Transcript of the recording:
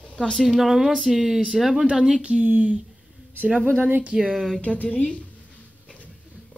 Car c'est normalement c'est l'avant-dernier qui atterrit.